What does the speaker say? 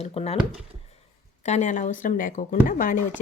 అనుకున్నాను, కానీ అలా అవసరం లేకోకుండా బాగానే వచ్చేసింది.